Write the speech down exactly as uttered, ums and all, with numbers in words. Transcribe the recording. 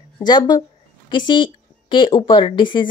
जब किसी के ऊपर डिसीज।